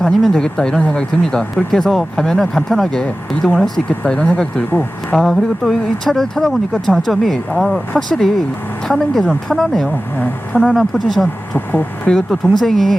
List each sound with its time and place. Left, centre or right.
0.0 s speech: centre
5.1 s speech: centre
10.2 s speech: centre
10.8 s speech: centre
11.5 s speech: left
12.3 s speech: centre